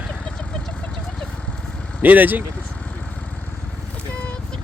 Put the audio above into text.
Ne edecek?